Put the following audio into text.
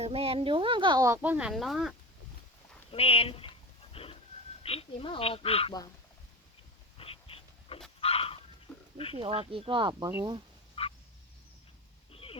แม่นอยู่ห้องก็ออกบ่หันเนาะ แม่น นี่สิมาออกอีกบ่ นี่สิออกอีกรอบบ่เนี่ย